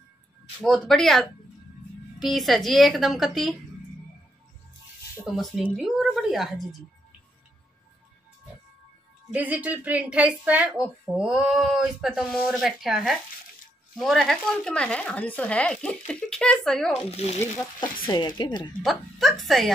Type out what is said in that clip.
बहुत बढ़िया पीस है जी, एकदम कती। ये तो मसलिन भी और बढ़िया है जी। डिजिटल प्रिंट है इस पे। ओहो, इस पे तो मोर बैठा है। मोर है कौन के मैं है, हंस है, कैसा यो? जी, बत्तख सै है, के करा? बत्तख सै।